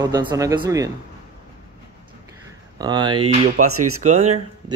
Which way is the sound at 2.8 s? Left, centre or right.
Centre.